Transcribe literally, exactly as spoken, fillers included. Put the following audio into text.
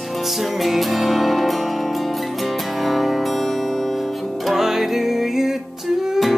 To me. Why do you do?